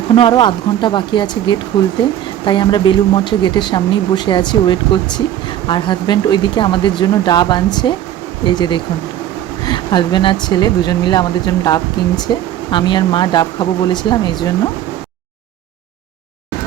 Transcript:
এখনও আরও আধ ঘন্টা বাকি আছে গেট খুলতে, তাই আমরা বেলুড় মঠের গেটের সামনেই বসে আছি, ওয়েট করছি। আর হাজব্যান্ড ওইদিকে আমাদের জন্য ডাব আনছে। এই যে দেখুন, হাজব্যান্ড আর ছেলে দুজন মিলে আমাদের জন্য ডাব কিনছে। আমি আর মা ডাব খাবো বলেছিলাম, এই জন্য।